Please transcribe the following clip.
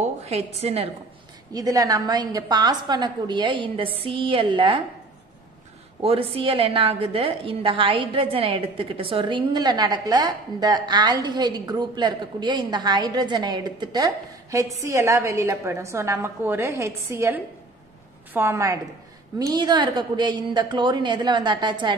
Hன்னு இருக்கும். இதுல நம்ம இங்க பாஸ் பண்ணக்கூடிய இந்த Clல ஒரு Cl என்ன ஆகுது, இந்த ஹைட்ரஜனை எடுத்துக்கிட்டு, ஸோ ரிங்கில் நடக்கல, இந்த ஆல்டிஹைடு குரூப்ல இருக்கக்கூடிய இந்த ஹைட்ரஜனை எடுத்துட்டு HCl வெளியில போயிடும். ஸோ நமக்கு ஒரு HCl form ஆயிடுது. மீதம் இருக்கக்கூடிய இந்த குளோரின் எதுல வந்து அட்டாச் ஆயிடுது?